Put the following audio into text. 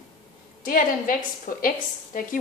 Det er den vækst på x, der giver.